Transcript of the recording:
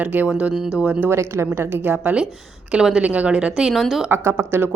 ಒಂದೊಂದು 1.5 ಕಿಲೋಮೀಟರ್ಗೆ ಗ್ಯಾಪಲ್ಲಿ ಕೆಲವೊಂದು ಲಿಂಗಗಳಿರುತ್ತೆ. ಇನ್ನೊಂದು ಅಕ್ಕಪಕ್ಕದಲ್ಲೂ.